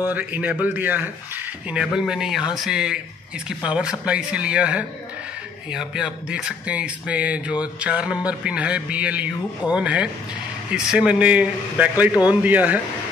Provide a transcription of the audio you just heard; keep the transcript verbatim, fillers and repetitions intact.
और इनेबल दिया है। इनेबल मैंने यहाँ से इसकी पावर सप्लाई से लिया है। यहाँ पे आप देख सकते हैं इसमें जो चार नंबर पिन है B L you on है, इससे मैंने बैकलाइट ऑन दिया है।